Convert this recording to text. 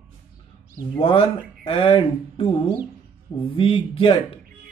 1 and 2 we get.